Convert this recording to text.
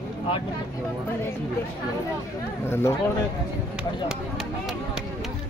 Hello.